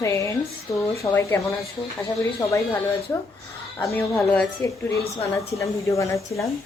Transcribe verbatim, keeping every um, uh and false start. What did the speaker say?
Friends, তো সবাই কেমন আছো? আশা করি সবাই ভালো আছো, আমিও ভালো আছি। একটু রিলস বানাচ্ছিলাম, ভিডিও বানাচ্ছিলাম।